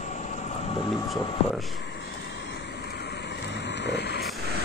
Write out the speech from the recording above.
And the leaves are fresh. And